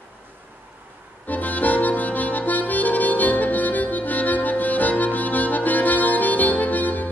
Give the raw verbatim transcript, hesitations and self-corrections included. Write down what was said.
(no speech)